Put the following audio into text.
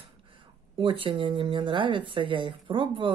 Очень они мне нравятся, я их пробовала.